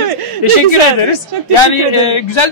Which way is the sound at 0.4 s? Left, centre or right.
Left.